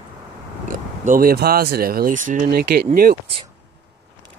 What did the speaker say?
There'll be a positive. At least we didn't get nuked.